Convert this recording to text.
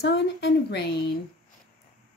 Sun and rain.